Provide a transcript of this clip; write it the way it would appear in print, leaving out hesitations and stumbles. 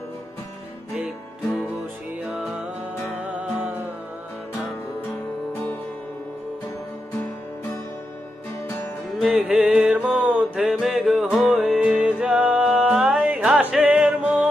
একটু বসিয়া থাকো। মেঘের মধ্যে মেঘ হয়ে যায়, ঘাসের।